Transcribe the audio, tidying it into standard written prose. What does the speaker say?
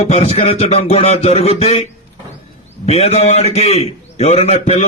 పరిష్కరించడం కూడా జరుగుద్ది. పేదవాడికి ఎవరైనా పిల్లలు.